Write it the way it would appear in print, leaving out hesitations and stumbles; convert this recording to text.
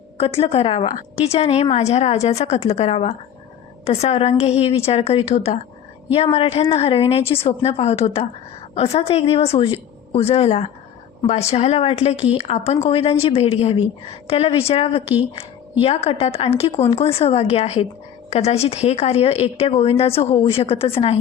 कत्ल करावा की ज्याने माझ्या राजाचा कत्ल करावा. तसा औरंग्याही विचार करीत होता. या मराठ्यांना हरविण्याची स्वप्न पाहत होता. असाच एक दिवस उजळला. बादशहाला वाटलं की आपण गोविंदांची भेट घ्यावी, त्याला विचारावं की या कटात आणखी कोण कोण सहभागी आहेत. कदाचित हे कार्य एकट्या गोविंदाचं होऊ शकतच नाही.